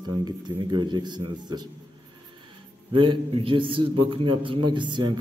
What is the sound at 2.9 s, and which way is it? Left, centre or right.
A man's voice, right.